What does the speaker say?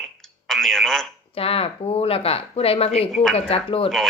ทำเนี่ยเนาะ จ้า ปู่ แล้วก็ผู้ใดมักเลขปู่ก็จัดโลด